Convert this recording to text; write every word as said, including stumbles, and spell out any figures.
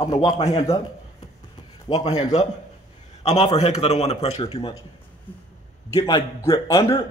I'm gonna walk my hands up. Walk my hands up. I'm off her head because I don't want to pressure her too much. Get my grip under.